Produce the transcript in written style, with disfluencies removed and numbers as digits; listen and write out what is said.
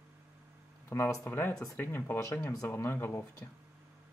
Вот она выставляется средним положением заводной головки.